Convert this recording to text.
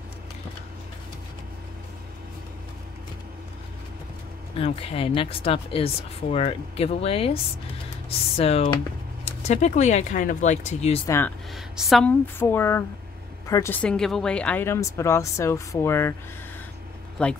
Okay, next up is for giveaways. So typically I kind of like to use that some for purchasing giveaway items, but also for like